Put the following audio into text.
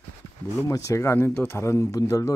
물론 뭐 제가 아닌 또 다른 분들도.